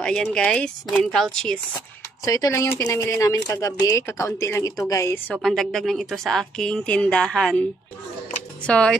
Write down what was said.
Ayan guys, then cheese. So ito lang yung pinamili namin kagabi. Kakaunti lang ito guys. So pandagdag lang ito sa aking tindahan. So